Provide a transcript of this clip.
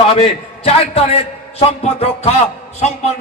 হবে। 4 তারিখ সম্পদ রক্ষা, সম্মান।